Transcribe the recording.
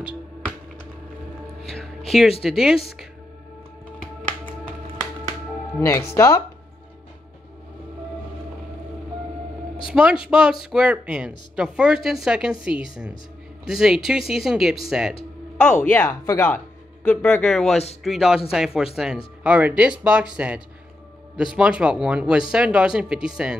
Here's the disc. Next up, SpongeBob SquarePants, the first and second seasons. This is a 2-season gift set. Oh yeah, forgot. Good Burger was $3.74. However, this box set, the SpongeBob one, was $7.50.